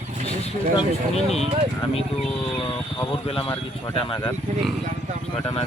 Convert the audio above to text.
বিশেষ কিছু তো আমি শুনিনি, আমি তো খবর পেলাম আর কি 6টা নাগাদ। 6টা নাগাদ।